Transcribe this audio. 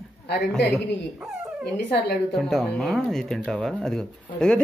ఆ రెండు అడిగినాయి, ఎన్నిసార్లు అడుగుతావు? తింటావమ్మా, ఇది తింటావా? అదిగో అదిగో.